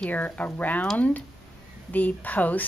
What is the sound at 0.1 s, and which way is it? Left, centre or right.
A woman's voice, left.